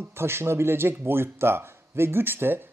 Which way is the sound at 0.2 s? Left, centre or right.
Right.